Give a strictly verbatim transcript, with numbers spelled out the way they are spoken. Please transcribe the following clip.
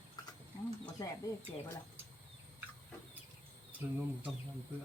อืมบ่แซ่บเด้แก่บ่ล่ะ คือนมต้องทำเพื่อ